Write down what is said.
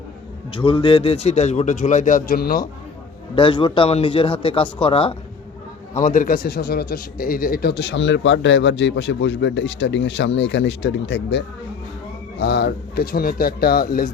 ঝোল দিয়ে দিয়েছি ড্যাশবোর্ডে ঝোলাই দেওয়ার জন্য। ড্যাশবোর্ডটা আমার নিজের হাতে কাজ করা। আমাদের কাছে সচরাচর এটা হচ্ছে সামনের পার্ট, ড্রাইভার যেই পাশে বসবে স্টার্টিংয়ের সামনে, এখানে স্টার্টিং থাকবে। আর পেছনে তো একটা লেজ।